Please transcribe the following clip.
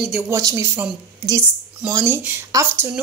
You dey watch me from this morning, afternoon.